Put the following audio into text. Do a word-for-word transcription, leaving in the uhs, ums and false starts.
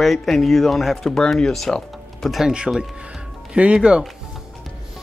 And you don't have to burn yourself, potentially. Here you go.